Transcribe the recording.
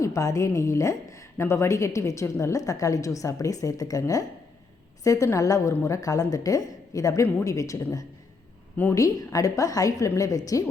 இப்போ அதே நெய்யில் நம்ம வடிகட்டி வச்சுருந்தோம்ல தக்காளி ஜூஸ் அப்படியே சேர்த்துக்கங்க. சேர்த்து நல்லா ஒரு முறை கலந்துட்டு இதை அப்படியே மூடி வச்சுடுங்க. மூடி அடுப்பை ஹை ஃப்ளேமில் வச்சு.